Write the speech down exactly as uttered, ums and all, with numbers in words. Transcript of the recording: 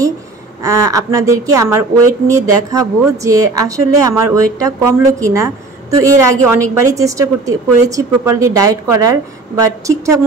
আপনাদেরকে আমার ওয়েট নিয়ে দেখাবো যে আসলে আমার ওয়েটটা কমলো কিনা। তো এর আগে অনেকবারই চেষ্টা করতে করেছি প্রপারলি ডায়েট করার, বা ঠিকঠাক।